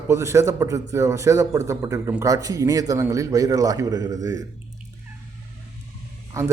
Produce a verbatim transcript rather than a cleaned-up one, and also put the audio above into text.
தற்போது சேதப்பட்டு சேதப்படுத்தப்பட்டிருக்கும் காட்சி இணையதளங்களில் வைரலாகி வருகிறது. அந்த.